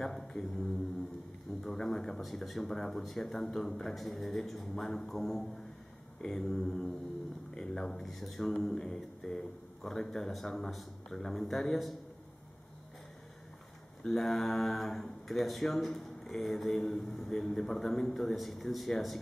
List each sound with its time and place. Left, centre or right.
0.0 s speech: centre
6.2 s mantra: centre
6.6 s speech: centre
7.5 s mantra: centre
7.9 s speech: centre
14.0 s speech: centre